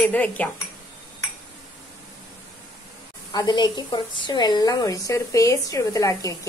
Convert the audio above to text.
ചെയ്ത് വെക്കാം. അതിലേക്ക് കുറച്ച് വെള്ളം ഒഴിച്ച് ഒരു പേസ്റ്റ് രൂപത്തിലാക്കി വെക്കാം.